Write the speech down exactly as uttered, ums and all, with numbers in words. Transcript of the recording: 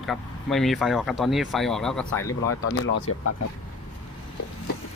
ครับไม่มีไฟออกครับตอนนี้ไฟออกแล้วก็ใส่เรียบร้อยตอนนี้รอเสียบปลั๊กครับ